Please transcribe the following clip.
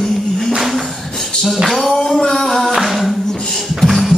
So don't mind.